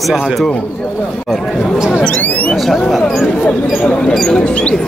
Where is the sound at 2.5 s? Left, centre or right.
Centre.